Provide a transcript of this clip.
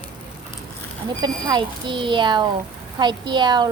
อันนี้เป็นไข่เจียว ไข่เจียว